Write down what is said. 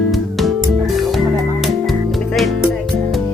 ลงก็ได้มั้ง ไม่ใช่